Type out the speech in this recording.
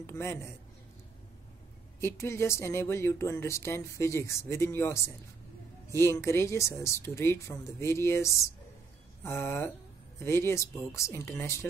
Manner. It will just enable you to understand physics within yourself. He encourages us to read from the various books, international.